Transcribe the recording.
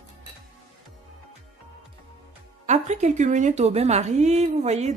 Après quelques minutes au bain-marie, vous voyez,